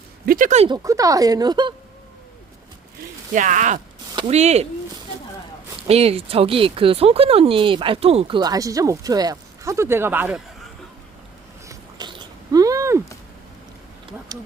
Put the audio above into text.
밑에까지 더 크다 얘는. 야, 우리 진짜 달아요. 이 저기 그 송큰 언니 말통 그 아시죠? 목초에 하도 내가 말을. 와, 그.